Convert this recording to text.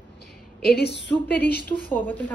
Ele super estufou. Vou tentar.